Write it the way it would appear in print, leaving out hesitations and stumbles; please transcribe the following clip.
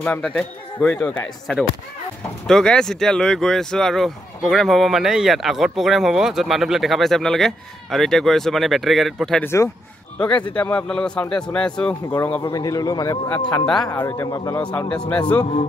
শুনাম তাতে গৈ। তো গাইছ, চাই থাকক। তো গাইছ, এতিয়া লৈ গৈ আছোঁ আৰু প্ৰগ্ৰেম হ'ব, মানে ইয়াত আগত প্ৰগ্ৰেম হ'ব, য'ত মানুহবিলাক দেখা পাইছে আপোনালোকে। আৰু এতিয়া গৈ আছোঁ, মানে বেটাৰী গাড়ীত পঠাই দিছোঁ। তো গাইছ, এতিয়া মই আপোনালোকক চাউণ্ড টেষ্ট শুনাই আছোঁ। গৰম কাপোৰ পিন্ধি ল'লোঁ, মানে পূৰা ঠাণ্ডা। আৰু এতিয়া মই আপোনালোকক চাউণ্ড টেষ্ট শুনাই আছোঁ।